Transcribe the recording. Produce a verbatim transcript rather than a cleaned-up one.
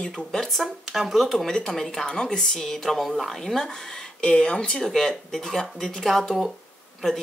YouTubers. È un prodotto, come detto, americano che si trova online e è un sito che è dedica- dedicato praticamente.